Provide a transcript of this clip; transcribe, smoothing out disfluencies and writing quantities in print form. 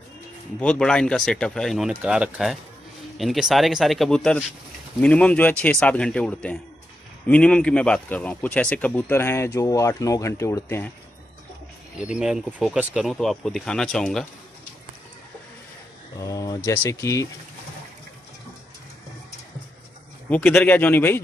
बहुत बड़ा इनका सेटअप है, इन्होंने करा रखा है। इनके सारे के सारे कबूतर मिनिमम जो है 6-7 घंटे उड़ते हैं, मिनिमम की मैं बात कर रहा हूँ। कुछ ऐसे कबूतर हैं जो 8-9 घंटे उड़ते हैं। यदि मैं उनको फोकस करूँ तो आपको दिखाना चाहूँगा। जैसे कि वो किधर गया जॉनी भाई?